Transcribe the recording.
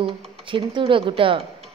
చింతుడగుట.